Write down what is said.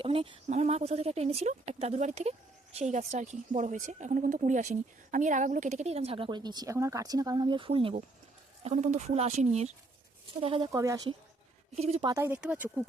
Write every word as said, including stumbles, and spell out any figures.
মানে আমার মা কোথাও থেকে একটা এনেছিল এক দাদুর বাড়ির থেকে, সেই গাছটা আর কি বড় হয়েছে, এখনও পর্যন্ত কুঁড়ি আসেনি। আমি এর আগাগুলো কেটে কেটে এরকম ঝাগড়া করে দিয়েছি, এখন আর কাটছি না, কারণ আমি আর ফুল নেবো। এখনও পর্যন্ত ফুল আসেনি এর, তো দেখা যাক কবে আসে। কিছু কিছু পাতায় দেখতে পাচ্ছ?